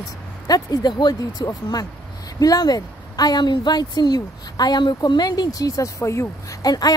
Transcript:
That is the whole duty of man. Beloved, I am inviting you. I am recommending Jesus for you. And I